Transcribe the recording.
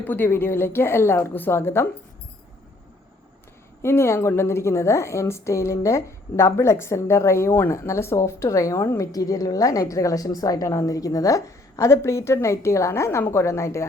പുതിയ വീഡിയോയിലേക്ക് എല്ലാവർക്കും സ്വാഗതം. ഇനി ഞാൻ കൊണ്ടുവന്നിരിക്കുന്നത് എൻ സ്റ്റൈലിന്റെ XXLന്റെ റയോൺ, നല്ല സോഫ്റ്റ് റയോൺ മെറ്റീരിയലുള്ള നൈറ്റി കളക്ഷൻസുമായിട്ടാണ് വന്നിരിക്കുന്നത്. അത് പ്ലീറ്റഡ് നൈറ്റികളാണ്. നമുക്ക് ഓരോന്നായിട്ട് കാണാം.